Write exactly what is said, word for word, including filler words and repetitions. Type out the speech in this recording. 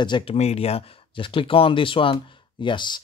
Eject media. Just click on this one. Yes.